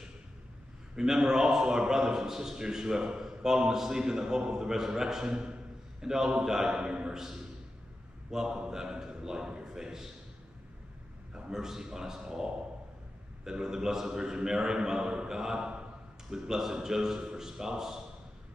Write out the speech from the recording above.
Remember also our brothers and sisters who have fallen asleep in the hope of the resurrection, and all who died in your mercy. Welcome them into the light of your face. Have mercy on us all, that with the Blessed Virgin Mary, Mother of God, with Blessed Joseph, her spouse,